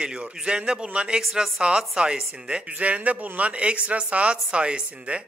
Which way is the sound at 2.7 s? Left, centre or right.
Right.